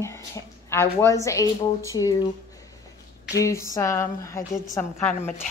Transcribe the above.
I was able to do some, I did some kind of